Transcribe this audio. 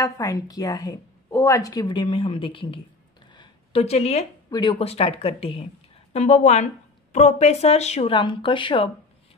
Find किया है वो आज के वीडियो में हम देखेंगे। तो चलिए वीडियो को स्टार्ट करते हैं। Number 1, professor Shivram Kashyap.